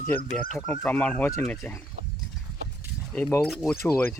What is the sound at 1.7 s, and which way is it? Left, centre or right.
Speech, left.